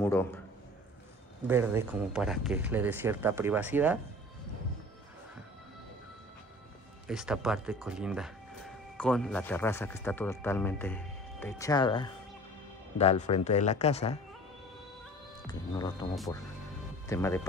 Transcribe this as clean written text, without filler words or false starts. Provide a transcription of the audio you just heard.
Muro verde como para que le dé cierta privacidad. Esta parte colinda con la terraza que está totalmente techada, da al frente de la casa, que no lo tomo por tema de